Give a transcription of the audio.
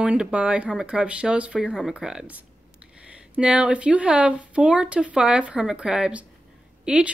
Going to buy hermit crab shells for your hermit crabs. Now, if you have 4 to 5 hermit crabs, each